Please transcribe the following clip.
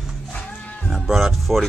And I brought out the 40.